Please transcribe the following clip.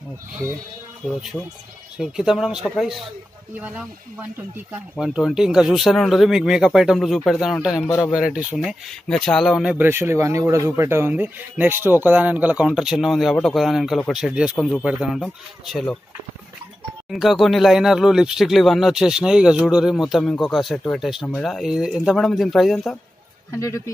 Okay, చూడొచ్చు. So కితా madam इसका price? ये वाला 120 का है। 120. ఇంకా చూస్తూనే ఉండరు, మీకు మేకప్ ఐటమ్లు చూపెడతానే ఉంటా. Number of varieties ఉన్నాయి, ఇంకా చాలా ఉన్నాయి. బ్రష్లు ఇవన్నీ కూడా చూపెట్టా ఉంది. నెక్స్ట్ ఒకదాని వెనకాల కౌంటర్ చిన్న ఉంది కాబట్టి ఒకదాని వెనకాల ఒకటి సెట్ చేసుకొని చూపెడతానే ఉంటాం. చలో, ఇంకా కొన్ని లైనర్లు, లిప్స్టిక్లు ఇవన్నీ వచ్చేసినాయి. ఇక చూడుర్రి, మొత్తం ఇంకొక సెట్ పెట్టేసినాం మేడం. ఇది ఎంత మేడం, దీని ప్రైస్ ఎంత? 100 రూపీస్.